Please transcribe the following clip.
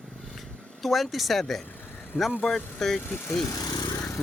27, number 38,